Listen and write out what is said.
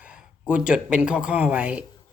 กูจดเป็นข้อๆไว้